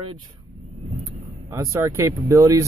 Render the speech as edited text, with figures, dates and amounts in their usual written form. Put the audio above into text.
OnStar capabilities.